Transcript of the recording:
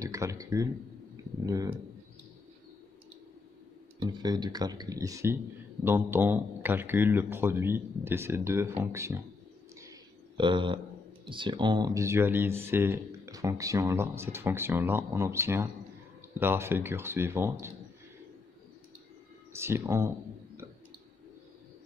De calcul, une feuille de calcul ici, dont on calcule le produit de ces deux fonctions. Si on visualise ces fonctions-là, cette fonction-là, on obtient la figure suivante. Si on